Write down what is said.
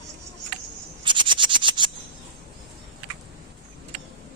(no speech)